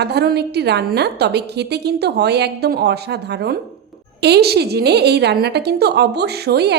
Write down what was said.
সাধারণ একটি রান্না, তবে খেতে কিন্তু হয় একদম অসাধারণ। এই সিজনে এই রান্নাটা কিন্তু অবশ্যই।